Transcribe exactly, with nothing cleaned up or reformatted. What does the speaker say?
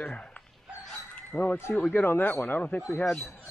Well, let's see what we get on that one. I don't think we had.